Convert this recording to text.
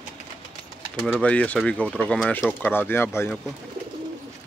तो मेरे भाई ये सभी कबूतरों को मैंने शौक करा दिया आप भाइयों को।